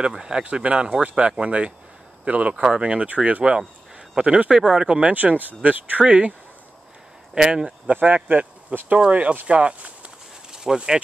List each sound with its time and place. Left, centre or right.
0.0 s speech: right
4.5 s speech: centre
5.0 s speech: right
6.0 s speech: right
7.3 s speech: centre
7.8 s speech: right
9.5 s speech: right
10.5 s insect: centre